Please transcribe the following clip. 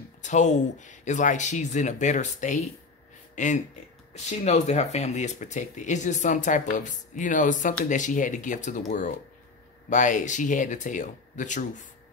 Told is like she's in a better state, and she knows that her family is protected. It's just some type of, you know, something that she had to give to the world. Like, she had to tell the truth.